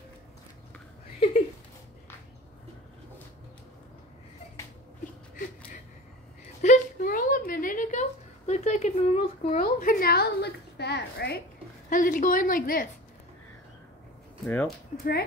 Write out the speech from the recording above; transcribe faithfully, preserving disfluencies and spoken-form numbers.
This squirrel a minute ago looked like a normal squirrel, but now it looks fat, right? Because it's going like this. Yep. Right?